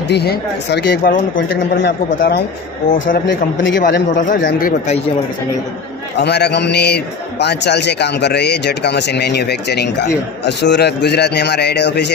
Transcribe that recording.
दी है। सर के एक बार और कॉन्टैक्ट नंबर मैं आपको बता रहा हूँ और सर अपनी कंपनी के बारे में थोड़ा सा जानकारी बताइए हमारे किसान भाइयों को। हमारा कंपनी 5 साल से काम कर रही है झटका मशीन मैन्युफैक्चरिंग का। सूरत गुजरात में हमारा हेड ऑफिस है।